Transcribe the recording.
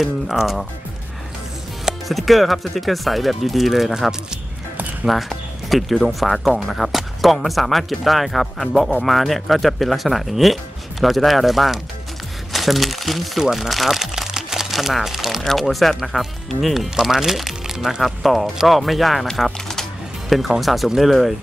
เป็น สติกเกอร์ครับสติกเกอร์ใสแบบดีๆเลยนะครับ นะติดอยู่ตรงฝากล่องนะครับ กล่องมันสามารถเก็บได้ครับ unbox ออกมาเนี่ยก็จะเป็นลักษณะอย่างนี้ เราจะได้อะไรบ้าง จะมีชิ้นส่วนนะครับ ขนาดของ LOZ นะครับ นี่ประมาณนี้นะครับ ต่อก็ไม่ยากนะครับ เป็นของสะสมได้เลย